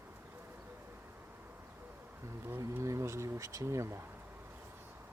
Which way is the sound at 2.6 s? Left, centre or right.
Right.